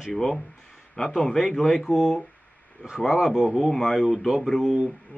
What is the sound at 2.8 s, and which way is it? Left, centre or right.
Speech, centre.